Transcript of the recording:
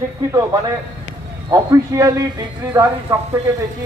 শিক্ষিত, মানে অফিসিয়ালি ডিগ্রিধারী সব থেকে বেশি।